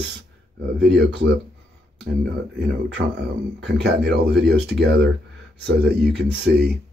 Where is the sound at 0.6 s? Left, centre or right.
Right.